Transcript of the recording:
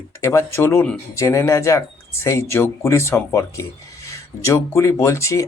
এবার চলুন জেনে নেওয়া যাক সেই যোগগুলি সম্পর্কে। যোগগুলি বলছি।